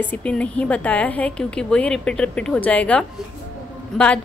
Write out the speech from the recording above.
Recipe नहीं बताया है क्योंकि वही रिपीट रिपीट हो जाएगा। बाद।